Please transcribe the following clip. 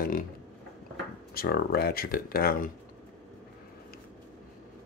And sort of ratchet it down.